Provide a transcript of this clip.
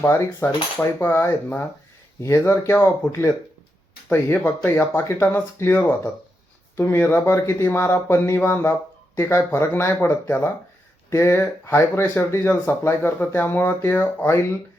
बारीक सारीक पाईप आहेत ना, हे जर केव्हा फुटलेत तर हे फक्त या पाकिटानंच क्लिअर होतात. तुम्ही रबर किती मारा, पन्नी बांधा, ते काय फरक नाही पडत त्याला. ते high pressure diesel supply करतं, त्यामुळं ते ऑइल.